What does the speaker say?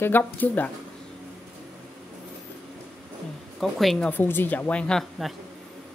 Cái góc trước đã. Có khoen Fuji dạ quang ha. Đây.